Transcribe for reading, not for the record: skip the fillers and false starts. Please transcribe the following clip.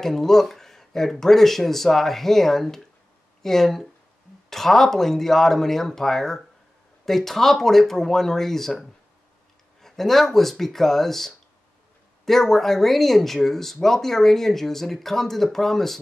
And look at British's hand in toppling the Ottoman Empire, they toppled it for one reason. And that was because there were Iranian Jews, wealthy Iranian Jews, that had come to the Promised